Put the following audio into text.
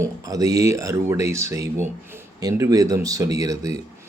அதையே அறுவடை செய்வோம் என்று வேதம் சொல்கிறது.